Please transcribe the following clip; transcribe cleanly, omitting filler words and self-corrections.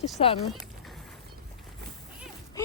Ті самі.